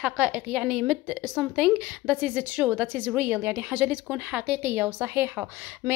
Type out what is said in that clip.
حقائق، يعني يمد something that is true، that is real، يعني حاجة اللي تكون حقيقية وصحيحة.